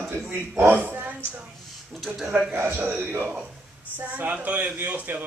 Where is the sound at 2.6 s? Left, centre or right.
Right.